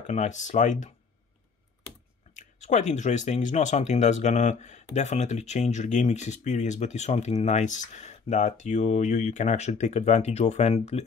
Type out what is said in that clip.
A nice slide. It's quite interesting. It's not something that's gonna definitely change your gaming experience, but it's something nice that you can actually take advantage of. And